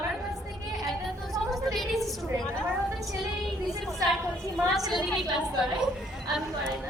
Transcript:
আমার কাছ থেকে একটা তো সমস্ত লেডিস স্টুডেন্ট, আমার হয়তো ছেলে রিসেন্ট স্টার্ট করছি, মা ছেলেদিকে ক্লাস করায়, আমি করাই না।